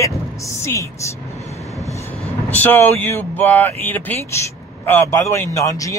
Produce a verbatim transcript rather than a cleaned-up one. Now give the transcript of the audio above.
Seeds. So you buy, eat a peach. Uh, by the way, non-G